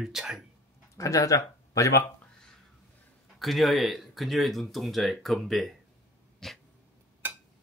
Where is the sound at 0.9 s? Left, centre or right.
Left.